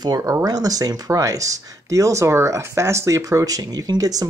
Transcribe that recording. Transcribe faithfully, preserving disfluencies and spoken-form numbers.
For around the same price. Deals are fastly approaching. You can get some